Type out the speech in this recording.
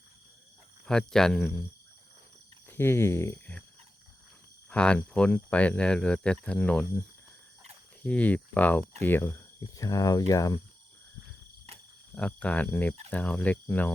พระจันทร์ที่ผ่านพ้นไปแล้วเหลือแต่ถนนที่เปล่าเปลี่ยวเช้ายามอากาศเหน็บหนาวเล็กน้อย